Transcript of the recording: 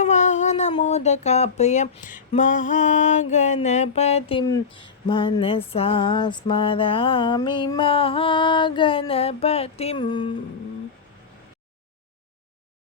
వాహన మోదక ప్రియం మహాగణపతిం మనసా స్మరామి మహాగణపతిం.